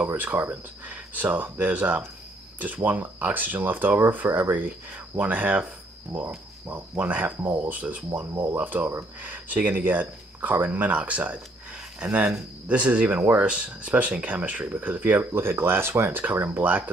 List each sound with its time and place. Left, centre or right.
0.0 s speech: right